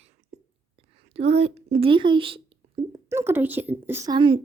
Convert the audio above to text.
Двигаюсь, ну, короче, сам.